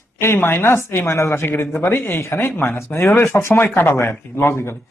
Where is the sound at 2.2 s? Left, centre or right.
Left.